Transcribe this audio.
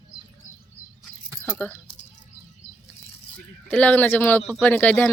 हो का? ते लग्नाच्यामुळं पप्पाने काय ध्यान.